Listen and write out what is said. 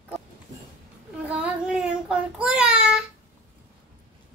Ang gagawin ko, kuya.